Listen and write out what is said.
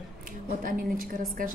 Вот, Аминочка, расскажи.